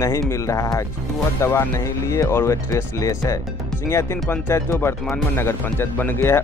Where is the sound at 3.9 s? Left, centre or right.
Left.